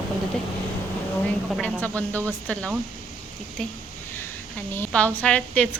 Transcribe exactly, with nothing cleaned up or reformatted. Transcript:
देते. कपड्यांचा बंदोबस्त लावून तिथे. आणि पावसाळ्यात तेच.